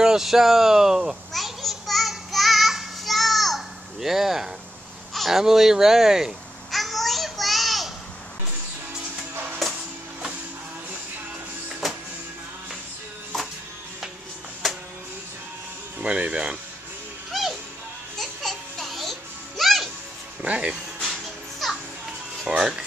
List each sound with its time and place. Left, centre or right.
0.0 s speech: centre
1.3 s child singing: centre
5.1 s a sound: centre
5.4 s speech: centre
6.7 s a sound: centre
11.8 s music: centre
14.6 s music: centre
16.0 s speech: right
17.3 s music: centre
20.4 s speech: right
21.6 s children playing: centre
22.6 s speech: centre